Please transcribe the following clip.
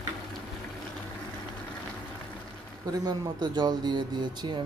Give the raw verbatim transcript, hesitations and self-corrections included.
পরিমাণ মতো জল দিয়ে দিয়েছি।